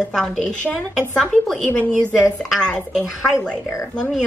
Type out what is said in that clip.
Foundation, and some people even use this as a highlighter. Let me